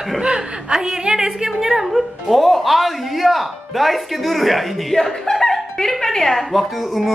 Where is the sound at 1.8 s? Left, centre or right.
Centre.